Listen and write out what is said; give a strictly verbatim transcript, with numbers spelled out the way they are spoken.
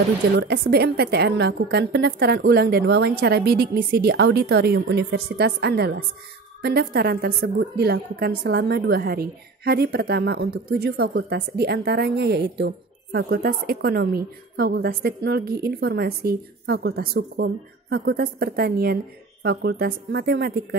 Jalur S B M P T N melakukan pendaftaran ulang dan wawancara bidik misi di Auditorium Universitas Andalas. Pendaftaran tersebut dilakukan selama dua hari. Hari pertama untuk tujuh fakultas, diantaranya yaitu Fakultas Ekonomi, Fakultas Teknologi Informasi, Fakultas Hukum, Fakultas Pertanian, Fakultas Matematika.